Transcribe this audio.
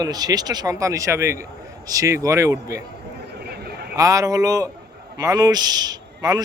শ্রেষ্ঠ সন্তান হিসাবে সে গড়ে উঠবে। আর হলো মানুষ।